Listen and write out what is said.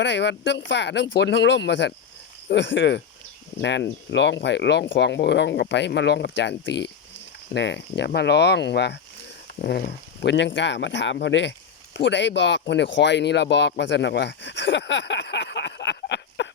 ได้ว่าทั้งฟ้าทั้งฝนทั้งลมว่าซั่น นั่นลองไผลองของบ่ลองกับไผมาลองกับจานตี แน่อย่ามาลองว่า เพิ่นยังกล้ามาถามเขาเด้ผู้ใดบอกคนนี้คอยนี่ละบอกว่าซั่นดอกว่า